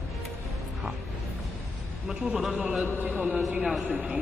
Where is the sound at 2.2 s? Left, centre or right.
Centre.